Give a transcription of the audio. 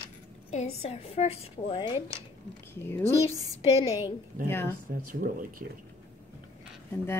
Is our first one. Cute. Keeps spinning. That's really cute. And then.